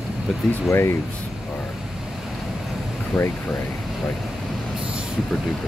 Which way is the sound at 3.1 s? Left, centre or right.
Centre.